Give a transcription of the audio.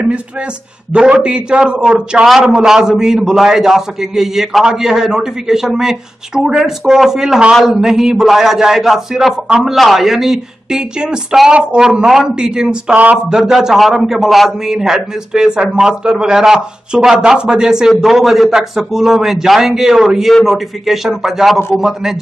Mistress, 2 teachers और 4 मुलाजमीन बुलाए जा सकेंगे, ये कहा गया है नोटिफिकेशन में। स्टूडेंट्स को फिलहाल नहीं बुलाया जाएगा, सिर्फ अमला यानी टीचिंग स्टाफ और non teaching staff, दर्जा चहारम के मुलाजमीन, head mistress, head master वगैरह सुबह 10 बजे से 2 बजे तक स्कूलों में जाएंगे और ये नोटिफिकेशन पंजाब हुकूमत ने।